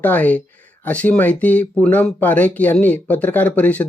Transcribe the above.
आहे, अशी माहिती पूनम पारेख यांनी पत्रकार परिषदेत.